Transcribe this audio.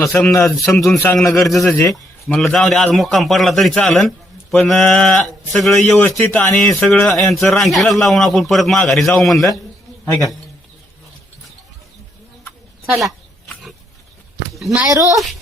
समजून सांगणं गरजेचंच आहे. म्हणलं जाऊ दे, आज मुक्काम पडला तरी चालन, पण सगळं व्यवस्थित आणि सगळं यांचं रांकीलाच लावून आपण परत माघारी जाऊ म्हणलं, आहे का? चला मायरो.